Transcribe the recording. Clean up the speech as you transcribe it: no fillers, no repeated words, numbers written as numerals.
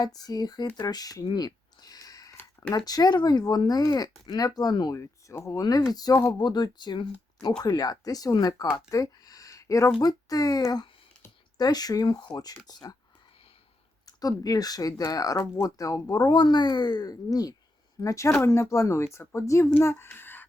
Хитрощі, ні. На червень вони не планують цього. Вони від цього будуть ухилятись, уникати і робити те, що їм хочеться. Тут більше йде роботи оборони. Ні. На червень не планується подібне.